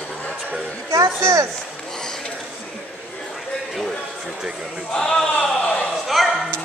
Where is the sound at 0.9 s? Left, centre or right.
Right.